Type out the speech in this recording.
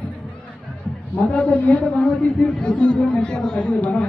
Matlab do niya do banoa chi sirf usul dura mente do kaji do banoa.